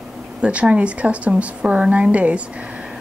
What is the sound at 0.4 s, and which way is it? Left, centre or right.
Speech, right.